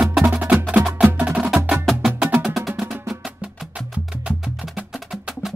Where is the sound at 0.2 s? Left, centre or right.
Centre.